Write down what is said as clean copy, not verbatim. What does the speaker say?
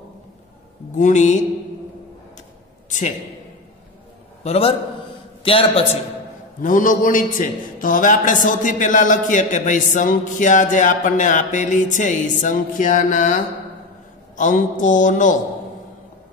ગુણિત છે, બરોબર? ત્યાર પછી 9નો ગુણિત છે, તો હવે આપણે સૌથી પહેલા લખીએ કે ભાઈ, સંખ્યા જે આપણને આપેલી છે એ સંખ્યાના અંકોનો.